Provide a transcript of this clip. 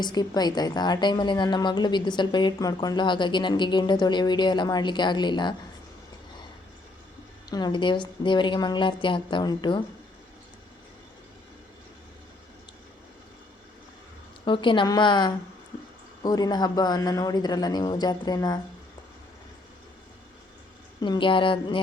Skip ಆಯ್ತು ಆಯಿತಾ. ಆ ಟೈಮಲ್ಲಿ ನನ್ನ ಮಗಳು ಬಿದ್ದು ಸ್ವಲ್ಪ ಏಟ್ ಮಾಡಿಕೊಂಡ್ಲು. ಹಾಗಾಗಿ ನನಗೆ ಗೆಂಡೆ ತೊಳೆಯೋ ವಿಡಿಯೋ ಎಲ್ಲ ಮಾಡಲಿಕ್ಕೆ ಆಗಲಿಲ್ಲ. ನೋಡಿ, ದೇವರಿಗೆ ಮಂಗಳಾರತಿ ಆಗ್ತಾ ಉಂಟು. ಓಕೆ, ನಮ್ಮ ಊರಿನ ಹಬ್ಬವನ್ನು ನೋಡಿದ್ರಲ್ಲ ನೀವು, ಜಾತ್ರೆನ. ನಿಮ್ಗೆ.